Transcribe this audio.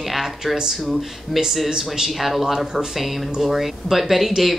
Actress who misses when she had a lot of her fame and glory. But Bette Davis